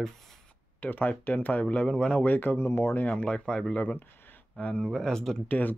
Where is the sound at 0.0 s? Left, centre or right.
Centre.